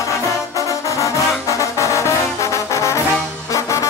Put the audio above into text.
(no speech)